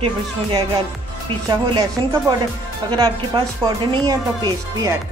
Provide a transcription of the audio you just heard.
Table spoon जाएगा पिसा हुआ लहसुन का पाउडर। अगर आपके पास पाउडर नहीं है तो पेस्ट भी ऐड।